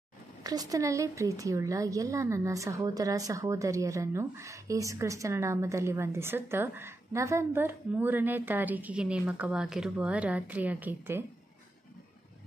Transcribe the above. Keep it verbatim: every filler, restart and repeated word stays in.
ಕ್ರಿಸ್ತನಲ್ಲಿ ಪ್ರೀತಿಯುಳ್ಳ ಎಲ್ಲ ನನ್ನ ಸಹೋದರ ಸಹೋದರಿಯರನ್ನು ಯೇಸುಕ್ರಿಸ್ತನ ನಾಮದಲ್ಲಿ ವಂದಿಸುತ್ತಾ ನವೆಂಬರ್ ಮೂರನೇ ತಾರೀಕಿಗೆ ನೇಮಕವಾಗಿರುವ ರಾತ್ರಿಯ ಗೀತೆ.